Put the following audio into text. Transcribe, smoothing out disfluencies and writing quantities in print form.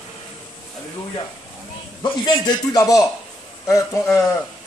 Alléluia. Donc il vient détruire d'abord.